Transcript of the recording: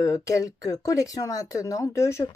Quelques collections maintenant de, je